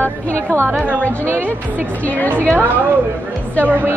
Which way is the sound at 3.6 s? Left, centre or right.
Right.